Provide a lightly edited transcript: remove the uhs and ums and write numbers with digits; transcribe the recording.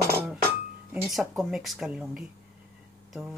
और इन सबको मिक्स कर लूँगी। तो।